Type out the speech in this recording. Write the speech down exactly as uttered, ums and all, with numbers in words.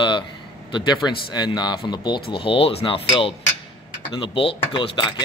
The, the difference in, uh, from the bolt to the hole is now filled. Then the bolt goes back in.